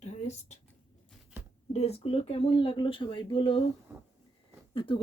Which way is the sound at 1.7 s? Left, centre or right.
Left.